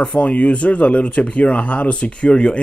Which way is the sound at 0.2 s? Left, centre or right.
Left.